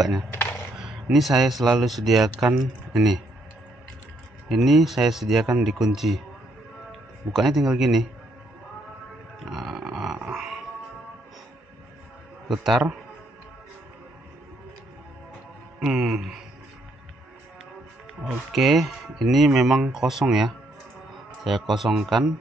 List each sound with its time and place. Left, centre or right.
0.3 s a sound: left
0.7 s speech: centre
4.5 s speech: centre
7.3 s speech: centre
9.4 s grunt: centre
12.4 s a man's voice: centre
15.8 s music: centre
18.5 s speech: centre